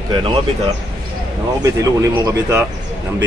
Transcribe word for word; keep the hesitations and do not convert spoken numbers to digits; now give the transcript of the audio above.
Nango abeta nango abeta eloko nde moko abeta na.